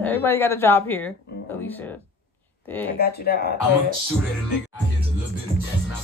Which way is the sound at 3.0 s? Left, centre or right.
Left.